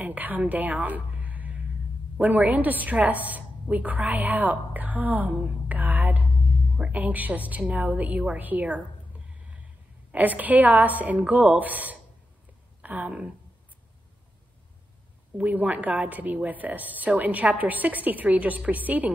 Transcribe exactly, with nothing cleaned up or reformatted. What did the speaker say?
And come down. When we're in distress, we cry out, "Come, God." We're anxious to know that you are here. As chaos engulfs, um, we want God to be with us. So in chapter sixty-three, just preceding